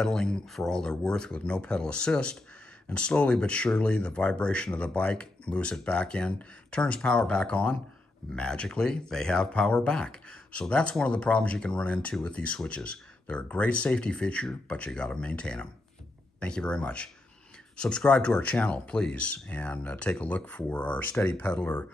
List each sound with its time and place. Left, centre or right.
0.0 s speech: centre